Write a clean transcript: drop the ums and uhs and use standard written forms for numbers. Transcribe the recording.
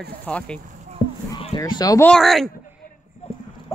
Just talking. They're so boring!